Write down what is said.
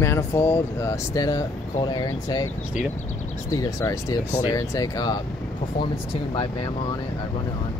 Manifold, Steda cold air intake. Steda? Steda, sorry, Steda cold air intake. Performance tuned by Bama on it. I run it on